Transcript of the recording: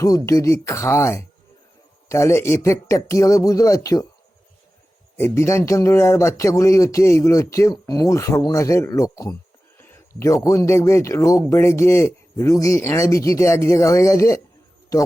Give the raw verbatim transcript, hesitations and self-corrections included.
ওষুধ যদি খায় তাহলে এফেক্টটা কী হবে বুঝতে পারছো? এই বিধানচন্দ্র রায়ের বাচ্চাগুলোই হচ্ছে, এইগুলো হচ্ছে মূল সর্বনাশের লক্ষণ। যখন দেখবে রোগ বেড়ে গিয়ে রুগী এঁড়ে বিচিতে এক জায়গা হয়ে গেছে।